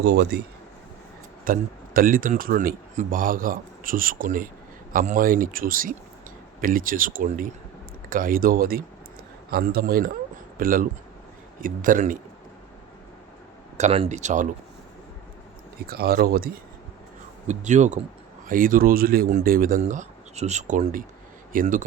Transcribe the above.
నాలుగవది, తల్లిదండ్రులని బాగా చూసుకునే అమ్మాయిని చూసి పెళ్లి చేసుకోండి. ఇక ఐదవది, అందమైన పిల్లలు ఇద్దరిని కనండి చాలు. ఇక ఆరవది, ఉద్యోగం 5 రోజులే ఉండే విధంగా చూసుకోండి. ఎందుకంటే.